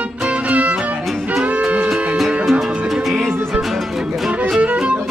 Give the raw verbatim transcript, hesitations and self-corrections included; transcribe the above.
No acaricie, no se pelee con la. Ese es el perro que.